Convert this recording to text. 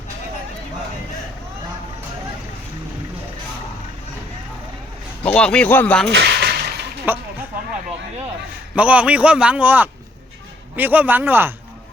บักออกมีความหวัง บักออกมีความหวัง บักออกมีความหวังเนาะ